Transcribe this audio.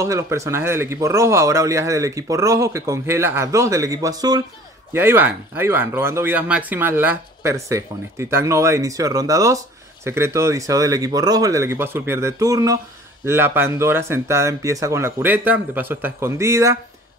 De los personajes del equipo rojo, ahora oleaje del equipo rojo que congela a dos del equipo azul. Y ahí van, robando vidas máximas las Perséfones. Titán Nova de inicio de ronda 2. Secreto de Odiseo del equipo rojo, el del equipo azul pierde turno. La Pandora sentada empieza con la cureta, de paso está escondida.